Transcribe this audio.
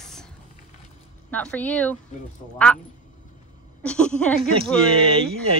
Not for you. Little salami. Yeah, good boy. Yeah, you know.